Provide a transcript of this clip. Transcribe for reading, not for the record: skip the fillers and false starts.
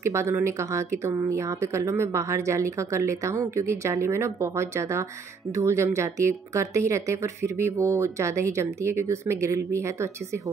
उसके बाद उन्होंने कहा कि तुम यहाँ पे कर लो, मैं बाहर जाली का कर लेता हूँ, क्योंकि जाली में ना बहुत ज़्यादा धूल जम जाती है। करते ही रहते हैं पर फिर भी वो ज़्यादा ही जमती है, क्योंकि उसमें ग्रिल भी है तो अच्छे से हो।